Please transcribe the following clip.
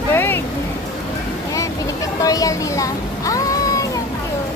Bird. Ayan, pinipictorial nila. Ay, ang cute.